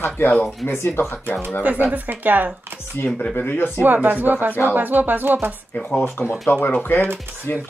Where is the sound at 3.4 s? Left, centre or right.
Left.